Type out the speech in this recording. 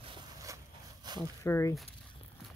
All furry.